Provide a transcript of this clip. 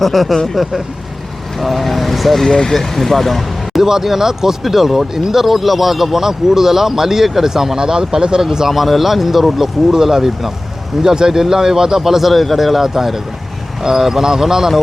சரி, ஓகே, நிப்பாட்டணும். இது பார்த்தீங்கன்னா ஹாஸ்பிட்டல் ரோட். இந்த ரோட்டில் பார்க்க போனால் கூடுதலாக மளிகை கடை சாமான், அதாவது பலசரக்கு சாமான்கள்லாம் இந்த ரோட்டில் கூடுதலாக விற்கணும். இந்த சைடு எல்லாமே பார்த்தா பலசரக்கு கடைகளாக தான் இருக்கணும். இப்போ நான் சொன்னால் தானே.